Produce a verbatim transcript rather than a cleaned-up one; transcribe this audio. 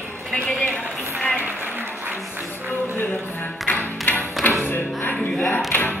Me que llega Israel. Said, I can do that.